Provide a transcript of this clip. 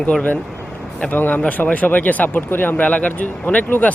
করবেন এবং আমরা সবাই সবাইকে সাপোর্ট করি। আমরা এলাকার অনেক লোক আছে।